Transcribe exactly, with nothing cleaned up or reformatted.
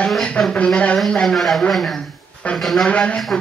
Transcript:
Darles por primera vez la enhorabuena, porque no lo han escuchado.